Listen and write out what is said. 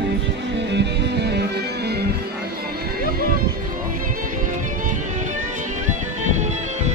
(no speech)